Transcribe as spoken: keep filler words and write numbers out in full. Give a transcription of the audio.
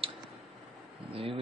There.